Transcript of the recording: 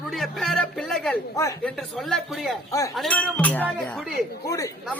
என்னுடைய பேர பிள்ளைகள் என்று சொல்லக்கூடிய அனைவரும் ஒன்றாக கூடி கூடி.